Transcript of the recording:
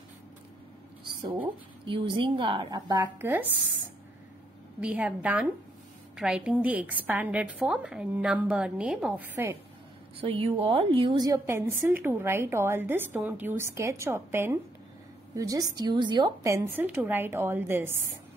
So using our abacus, we have done writing the expanded form and number name of it. So you all use your pencil to write all this. Don't use sketch or pen. You just use your pencil to write all this.